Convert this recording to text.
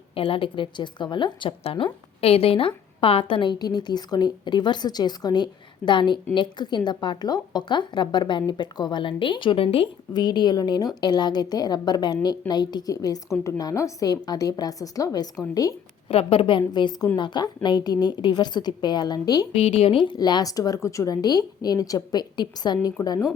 ఎలా డెకరేట్ చేసుకోవాలో చెప్తాను. ఏదైనా పాత నైటీని తీసుకొని రివర్స్ చేసుకొని దాని నెక్ కింద పార్ట్లో ఒక రబ్బర్ బ్యాండ్ని పెట్టుకోవాలండి. చూడండి, వీడియోలో నేను ఎలాగైతే రబ్బర్ బ్యాండ్ని నైటీకి వేసుకుంటున్నానో సేమ్ అదే ప్రాసెస్లో వేసుకోండి. రబ్బర్ బ్యాండ్ వేసుకున్నాక నైటీని రివర్స్ తిప్పేయాలండి. వీడియోని లాస్ట్ వరకు చూడండి. నేను చెప్పే టిప్స్ అన్నీ కూడాను.